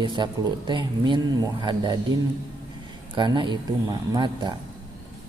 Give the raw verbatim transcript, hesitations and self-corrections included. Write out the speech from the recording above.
Saklu teh min muhaddadin kana itu ma mata.